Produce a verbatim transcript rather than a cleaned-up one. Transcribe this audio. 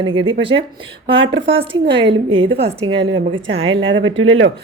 കരുതി. പക്ഷേ water fasting ആയാലും ഏത് ഫാസ്റ്റിംഗ് ആയാലും നമുക്ക് ചായ ഇല്ലാതെ പറ്റില്ലല്ലോ.